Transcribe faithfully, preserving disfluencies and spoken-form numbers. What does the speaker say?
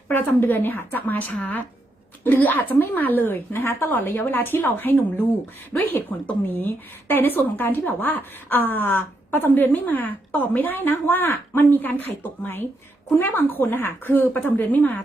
ประจำเดือนเนี่ยค่ะจะมาช้า หรืออาจจะไม่มาเลยนะคะตลอดระยะเวลาที่เราให้นมลูกด้วยเหตุผลตรงนี้ แต่ในส่วนของการที่แบบว่า ประจำเดือนไม่มาตอบไม่ได้นะว่ามันมีการไข่ตกไหมคุณแม่บางคนนะคะคือประจำเดือนไม่มา